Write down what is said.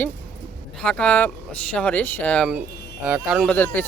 ঢাকা শহরে কারওয়ান বাজার।